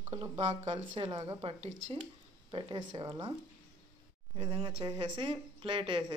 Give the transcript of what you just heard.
ముక్కలు బాగా కలిసేలాగా పట్టించి పెట్టేసేవాళ్ళ. ఈ విధంగా చేసేసి ప్లేట్ వేసేసి.